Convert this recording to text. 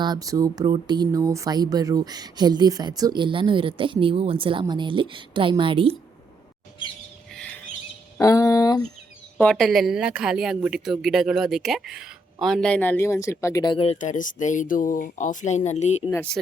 Carbs, protein, fibre, healthy fats ಎಲ್ಲನೂ ಇರುತ್ತೆ. ನೀವು ಒಂದ್ಸಲ ಮನೆಯಲ್ಲಿ ಟ್ರೈ ಮಾಡಿ. ಪಾಟಲ್ಲೆಲ್ಲ ಖಾಲಿ ಆಗಿಬಿಟ್ಟಿತ್ತು ಗಿಡಗಳು. ಅದಕ್ಕೆ ಆನ್ಲೈನಲ್ಲಿ ಒಂದು ಸ್ವಲ್ಪ ಗಿಡಗಳು ತರಿಸಿದೆ. ಇದು ಆಫ್ಲೈನಲ್ಲಿ ನರ್ಸರಿ.